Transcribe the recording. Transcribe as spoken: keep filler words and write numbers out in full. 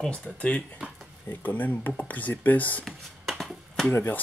Constater, elle est quand même beaucoup plus épaisse que la version.